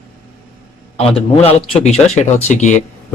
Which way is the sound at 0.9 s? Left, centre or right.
Left.